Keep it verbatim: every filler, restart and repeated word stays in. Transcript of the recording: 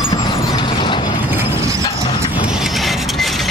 (no speech)